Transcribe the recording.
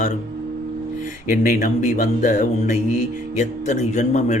என்னை நம்பி வந்த உன்னை எத்தனை ஜென்மம்.